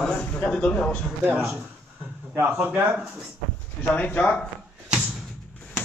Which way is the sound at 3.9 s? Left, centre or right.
Left.